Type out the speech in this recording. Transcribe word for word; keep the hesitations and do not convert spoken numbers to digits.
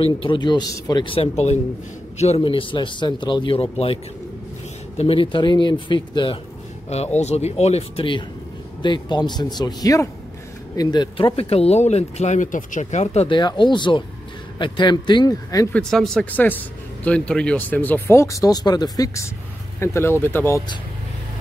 Introduce, for example, in Germany slash Central Europe, like the Mediterranean fig, the uh, also the olive tree, date palms, and so here in the tropical lowland climate of Jakarta, they are also attempting, and with some success, to introduce them. So folks, those were the figs and a little bit about.